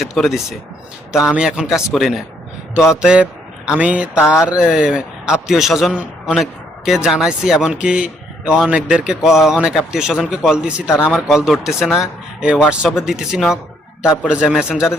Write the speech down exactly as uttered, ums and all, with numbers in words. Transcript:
করে দিছে। তো আমি এখন কাজ করি না। তো অতএব আমি তার আত্মীয় স্বজন অনেককে জানাইছি, এমনকি অনেকদেরকে ক- অনেক আত্মীয় স্বজনকে কল দিছি, তারা আমার কল ধরতেছে না। এ হোয়াটসঅ্যাপে দিতেছি নক, তারপরে যে মেসেঞ্জারে।